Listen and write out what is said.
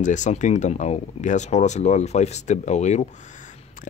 زي Sun Kingdom أو جهاز حورس اللي هو ال Five Step أو غيره.